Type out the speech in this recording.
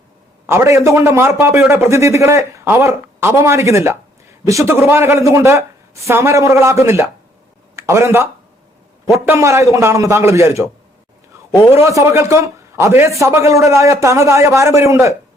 അവിടെ എന്തുകൊണ്ട് മാർപ്പാപ്പയുടെ പ്രതിനിധികളെ അവർ അപമാനിക്കുന്നില്ല? വിശുദ്ധ കുർബാനകൾ എന്തുകൊണ്ട് സമരമുറകളാക്കുന്നില്ല? അവരെന്താ പൊട്ടന്മാരായതുകൊണ്ടാണെന്ന് താങ്കൾ വിചാരിച്ചോ? ഓരോ സഭകൾക്കും അതേ സഭകളുടേതായ തനതായ പാരമ്പര്യമുണ്ട്.